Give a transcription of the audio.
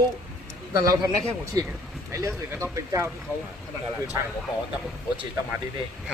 แต่เราทำได้แค่หัวฉีดไอ้เรื่องอื่นก็ต้องเป็นเจ้าที่เขาถนัด ช่างผมบอกว่าต้องหัวฉีดต้องมาที่นี่